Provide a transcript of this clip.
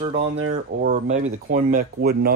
On there, or maybe the Coinmach would not.